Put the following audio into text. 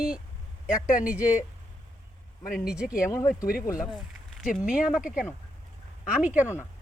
একটা নিজে মানে নিজেকে এমনভাবে তৈরি করলাম যে মেয়ে আমাকে কেন, আমি কেন না।